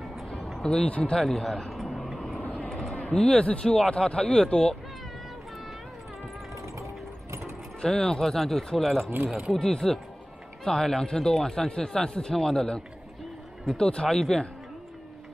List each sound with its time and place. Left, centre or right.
0.6 s speech: centre
0.8 s speech: left
1.2 s speech: centre
2.9 s a sound: left
3.6 s speech: centre
3.9 s speech: centre
6.5 s vehicle: right
7.8 s speech: centre
9.1 s speech: right
9.5 s speech: centre
13.8 s speech: centre